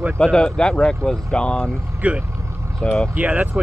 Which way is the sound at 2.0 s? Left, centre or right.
Right.